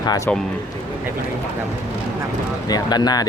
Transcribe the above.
พาชม เนี่ยด้านหน้า